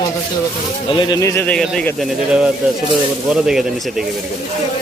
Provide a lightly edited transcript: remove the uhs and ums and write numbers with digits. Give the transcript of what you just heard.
তাহলে এটা নিচে দেখে দেখে দেন, যেটা ছোট বড় দেখে দেন, নিচে দেখে বের করে।